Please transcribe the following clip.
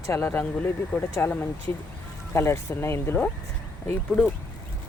చాలా రంగులు, ఇవి కూడా చాలా మంచి కలర్స్ ఉన్నాయి ఇందులో. ఇప్పుడు.